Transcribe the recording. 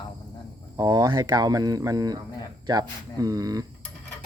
มันนั่นก่อน อ๋อ ให้กาวมัน เอาแน่น จับ อืม